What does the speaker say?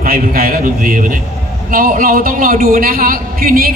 ใครเป็นใครแล้วดนตรีวันนี้ เราต้องรอดูนะคะ คืนนี้